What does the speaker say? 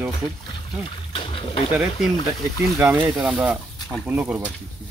ওষুধ, হ্যাঁ, তো এইটারে তিন ড্রামে এটার আমরা সম্পূর্ণ করবো আর কি।